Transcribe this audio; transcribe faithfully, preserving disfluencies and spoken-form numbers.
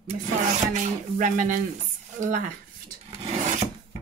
before I've any remnants left.